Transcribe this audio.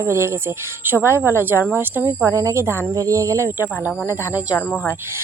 বেরিয়ে গেছে। সবাই বলে জন্মাষ্টমীর পরে নাকি ধান বেরিয়ে গেলে ওইটা ভালো, মানে ধানের জন্ম হয়।